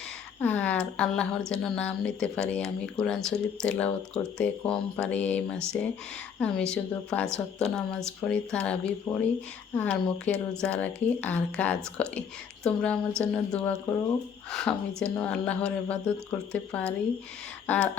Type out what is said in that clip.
আর আল্লাহর যেন নাম নিতে পারি। আমি কোরআন শরীফ তেলাওয়াত করতে কম পারি এই মাসে। আমি শুধু 5 ওয়াক্ত নামাজ পড়ি, তারাবি পড়ি, আর মুখে রোজা রাখি আর কাজ করি। তোমরা আমার জন্য দোয়া করো, আমি যেন আল্লাহর ইবাদত করতে পারি। আর।